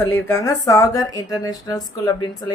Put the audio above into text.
சொல்லியிருக்காங்க. Sagar international school அப்படின்னு சொல்லி.